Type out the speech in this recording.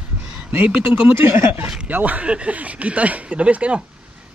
Naipit ang kamot eh. Yawa. Kita eh. The best kayo no.